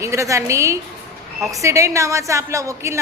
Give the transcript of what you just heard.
इंग्रजांनी ऑक्सिडेंट नावाचा आपला वकील.